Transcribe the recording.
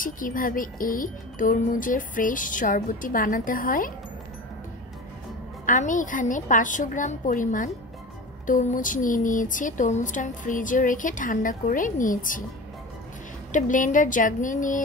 কিভাবে এই তরমুজের ফ্রেশ শরবতটি বানাতে হয়। আমি এখানে 500 গ্রাম পরিমাণ তরমুজ নিয়ে নিয়েছি। তরমুজটা আমি ফ্রিজে রেখে ঠান্ডা করে নিয়েছি। একটা ব্লেন্ডার জাগ নিয়ে।